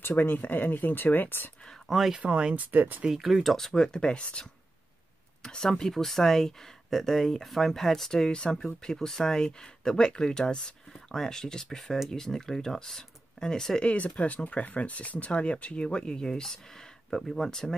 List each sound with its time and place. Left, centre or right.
0.0 s speech: left
1.9 s speech: centre
2.2 s speech: right
3.0 s speech: centre
3.7 s speech: centre
13.8 s speech: left; by 17.7 s centre